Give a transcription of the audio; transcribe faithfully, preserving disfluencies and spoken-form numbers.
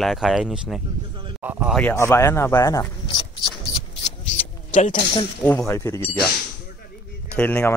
खाया ही नहीं इसने। आ, आ गया, अब आया ना, अब आया ना, चल चल चल। ओ भाई फिर गिर गया। खेलने का।